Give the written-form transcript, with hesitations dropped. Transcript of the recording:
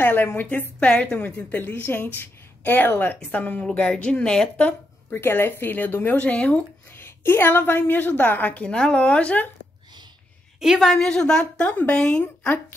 Ela é muito esperta, muito inteligente. Ela está num lugar de neta, porque ela é filha do meu genro. E ela vai me ajudar aqui na loja e vai me ajudar também aqui.